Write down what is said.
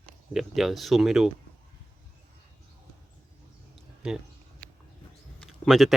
เดี๋ยวซูมให้ดู เนี่ย มันจะแต